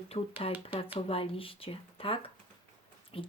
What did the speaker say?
Tutaj pracowaliście, tak? I